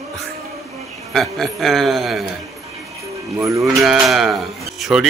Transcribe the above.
মনুনা।